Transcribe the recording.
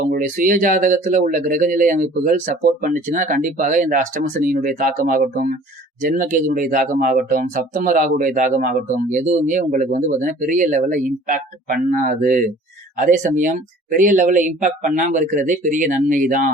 உங்களுடைய சுய ஜாதகத்துல உள்ள கிரகநிலை அமைப்புகள் சப்போர்ட் பண்ணுச்சுன்னா கண்டிப்பாக இந்த அஷ்டம சனியினுடைய தாக்கமாகட்டும், ஜென்மகேதுனுடைய தாக்கமாகட்டும், சப்தம ராகுடைய தாக்கமாகட்டும், எதுவுமே உங்களுக்கு வந்து பார்த்தீங்கன்னா பெரிய லெவல்ல இம்பாக்ட் பண்ணாது. அதே சமயம் பெரிய லெவல்ல இம்பாக்ட் பண்ணாம இருக்கிறதே பெரிய நன்மை தான்.